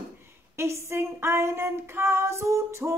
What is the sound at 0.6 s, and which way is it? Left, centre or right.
Female singing, right.